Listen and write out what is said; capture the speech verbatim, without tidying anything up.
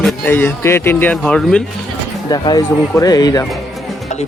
এই যে great Indian hornbill দেখায় জুম করে, এই দেখো।